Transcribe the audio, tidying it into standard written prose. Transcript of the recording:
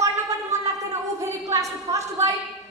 पढ्न पनि मन लाग्थेन। ऊ फेरि क्लासको फर्स्ट बोय।